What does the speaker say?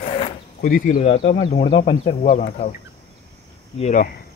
खुद ही सील हो जाता है। मैं ढूंढता हूँ पंचर हुआ कहाँ था, ये रहा।